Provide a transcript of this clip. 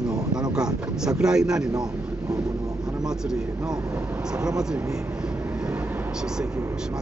の7日、桜稲荷のこの花祭りの桜祭りに出席をします。